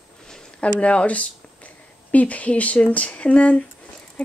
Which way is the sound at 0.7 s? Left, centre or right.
Left.